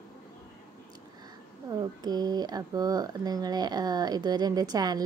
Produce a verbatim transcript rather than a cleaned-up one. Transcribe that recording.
okay, അപ്പോൾ നിങ്ങളെ ഇതുവരെ എന്റെ ചാനൽ